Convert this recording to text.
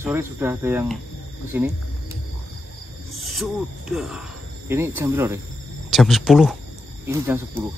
Sore sudah ada yang kesini? Sudah. Ini jam berapa? Jam 10. Ini jam 10.